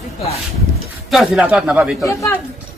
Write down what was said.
Torche là, toi, tu n'as pas vu torche. J'ai pas vu.